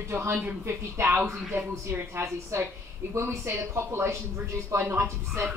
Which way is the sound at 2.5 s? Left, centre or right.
Right.